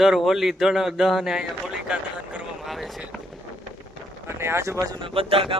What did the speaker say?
દર હોલી દહને અહીંયા હોલિકા દહન કરવામાં આવે છે અને આજુબાજુના બધા ગામ.